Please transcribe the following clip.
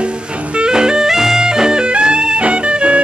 (no speech)